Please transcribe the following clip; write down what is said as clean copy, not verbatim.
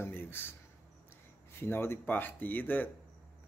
Amigos, final de partida.